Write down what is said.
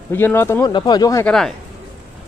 ไปยืนรอตรงนู้นเดี๋ยวพ่อยกให้ก็ได้